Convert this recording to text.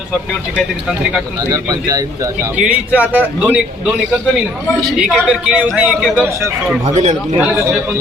सॉफ्टवेअरची काहीतरी तांत्रिक अडचण सांगितली होती की केळीचं आता 2 एकर जमीन आहे, 1 एकर केळी होती, 1 एकर.